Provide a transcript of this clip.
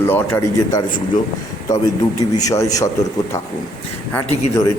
Lottery জেতার সুযোগ, তবে দুটি বিষয়ে সতর্ক থাকুন। হ্যাঁ, ঠিকই ধরে।